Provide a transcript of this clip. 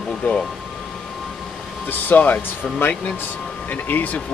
Door. The sides for maintenance and ease of